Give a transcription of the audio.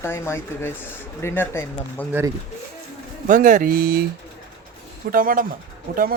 Time ಆಯಿತು guys, dinner time ನಮ್ಮ ಬಂಗಾರಿಗೆ. ಬಂಗಾರಿ, ಊಟ ಮಾಡಮ್ಮ, ಊಟ ಮಾಡು.